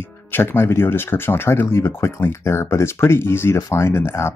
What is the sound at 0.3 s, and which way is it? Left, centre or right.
Speech, left.